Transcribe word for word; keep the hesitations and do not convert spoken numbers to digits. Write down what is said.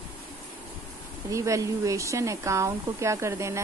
Revaluation account को क्या कर देना।